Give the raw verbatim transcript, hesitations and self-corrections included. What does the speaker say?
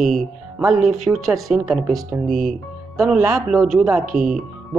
మళ్ళీ future scene కనిపిస్తుంది. తను ల్యాబ్లో జూదాకి.